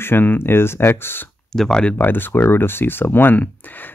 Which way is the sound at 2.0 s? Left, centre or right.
Left.